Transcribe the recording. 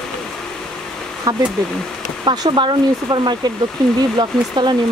Habib bedding, 512 new super market, দক্ষিণ B block, নিচতলা, new.